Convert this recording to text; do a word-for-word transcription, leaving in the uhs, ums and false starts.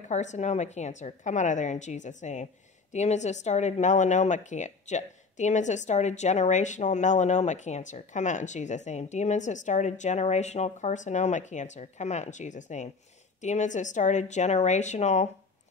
Carcinoma cancer, come out of there in Jesus' name. Demons that started melanoma cancer, demons that started generational melanoma cancer, come out in Jesus' name. Demons that started generational carcinoma cancer, come out in Jesus' name. Demons that started generational